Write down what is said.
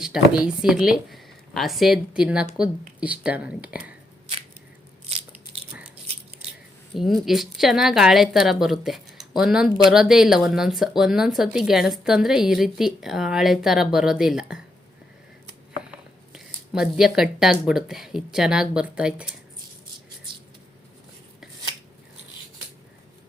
ಇಷ್ಟ. ಬೇಯಿಸಿರಲಿ ಹಸೇದು ತಿನ್ನೋಕ್ಕೂ ಇಷ್ಟ ನನಗೆ. ಹಿಂಗೆ ಎಷ್ಟು ಚೆನ್ನಾಗಿ ಹಾಳೆ ಥರ ಬರುತ್ತೆ. ಒಂದೊಂದು ಬರೋದೇ ಇಲ್ಲ. ಒಂದೊಂದು ಸತಿ ಗೆಣಸ್ತಂದರೆ ಈ ರೀತಿ ಹಾಳೆ ಥರ ಬರೋದೇ ಇಲ್ಲ, ಮಧ್ಯ ಕಟ್ಟಾಗ್ಬಿಡುತ್ತೆ. ಇದು ಚೆನ್ನಾಗಿ ಬರ್ತೈತೆ.